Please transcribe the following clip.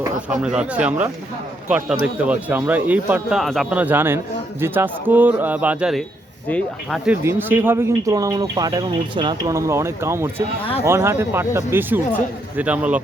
সামনে যাচ্ছি আমরা, পাটটা দেখতে পাচ্ছি আমরা। এই পাটটা আজ আপনারা জানেন যে চাঁচকৈড় বাজারে যে হাটের দিন সেইভাবে কিন্তু তুলনামূলক পাট এখন উঠছে না, তুলনামূলক অনেক কম উঠছে। অনহাটে পাটটা বেশি উঠছে, যেটা আমরা লক্ষ্য।